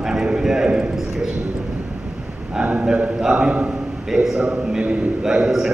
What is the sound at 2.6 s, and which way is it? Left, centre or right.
A man's voice, right.